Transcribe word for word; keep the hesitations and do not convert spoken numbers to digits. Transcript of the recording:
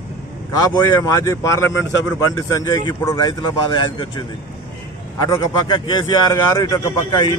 కాబోయే మాజీ పార్లమెంటు సభ్యుడు బండి సంజయ్కి ఇప్పుడు రైతుల బాధ యాదికొచ్చింది. అటొక పక్క కేసీఆర్ గారు, ఇటొక పక్క.